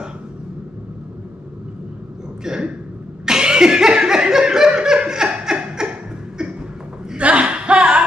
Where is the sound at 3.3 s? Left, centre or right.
Centre.